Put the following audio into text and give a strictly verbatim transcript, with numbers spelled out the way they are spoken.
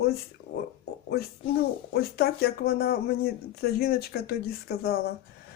Ось, о- ось, ну, ось так, як вона мені, ця жіночка тоді сказала.